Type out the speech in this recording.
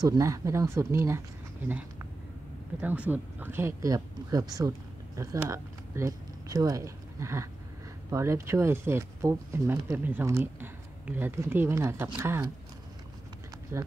สุดนะไม่ต้องสุดนี่นะเห็นไหม ไม่ต้องสุดเอาแค่เกือบสุดแล้วก็เล็บช่วยนะคะ พอเล็บช่วยเสร็จปุ๊บเห็นไหมเป็นตรงนี้ เหลือพื้นที่ไว้หน่อยกลับข้าง แล้ว